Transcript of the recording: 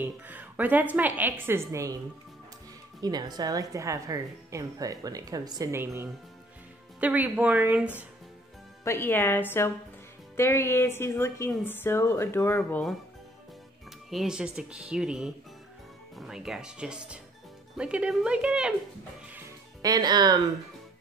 Or that's my ex's name. You know, so I like to have her input when it comes to naming the reborns. But yeah, so there he is. He's looking so adorable. He is just a cutie. Oh my gosh, just look at him, look at him. And